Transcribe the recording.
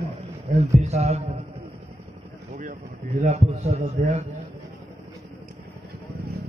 MP साहब, जिला परिषद अध्यक्ष।